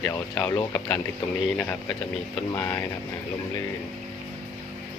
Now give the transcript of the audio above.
เดี๋ยวจะเอาโล่กัปตันติดตรงนี้นะครับ ก็จะมีต้นไม้นะครับร่มรื่น